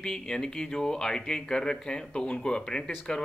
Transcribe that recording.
यानी कि जो ITI कर रखे हैं तो उनको अप्रेंटिस।